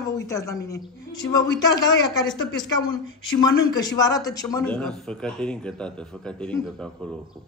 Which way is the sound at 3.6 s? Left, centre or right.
Centre.